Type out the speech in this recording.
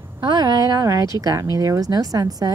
All right, you got me. There was no sunset.